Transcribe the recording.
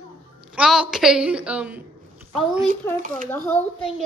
Okay. Only purple. The whole thing.